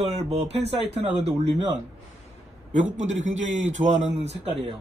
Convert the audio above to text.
뭐 팬사이트나 그런 데 올리면 외국분들이 굉장히 좋아하는 색깔이에요.